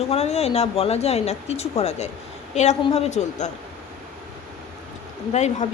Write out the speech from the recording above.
করা যায়, না বলা যায়, না কিছু করা যায়, এরকমভাবে চলতে হয়। তাই ভাবি।